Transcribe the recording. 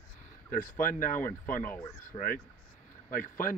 There's fun now and fun always, right? Like fun